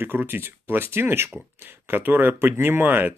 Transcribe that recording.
Прикрутить пластиночку, которая поднимает.